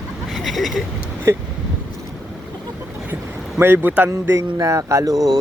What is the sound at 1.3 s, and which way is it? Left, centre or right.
Speech, right.